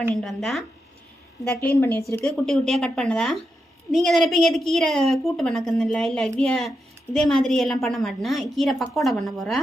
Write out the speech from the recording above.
பண்ணிட்டு வந்தா இந்த க்ளீன் பண்ணி வச்சுருக்கு. குட்டி குட்டியாக கட் பண்ணதா. நீங்கள் நினைப்பீங்க இது கீரை கூட்டு பண்ணக்குன்னு. இல்லை இல்லை, இதே மாதிரி எல்லாம் பண்ண மாட்டேன்னா கீரை பக்கோடா பண்ண போகிறேன்.